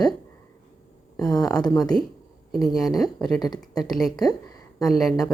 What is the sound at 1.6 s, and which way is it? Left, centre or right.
Speech, centre.